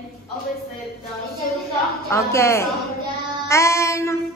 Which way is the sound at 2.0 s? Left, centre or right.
Centre.